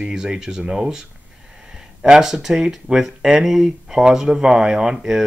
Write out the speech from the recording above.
Z's, H's, and O's. Acetate with any positive ion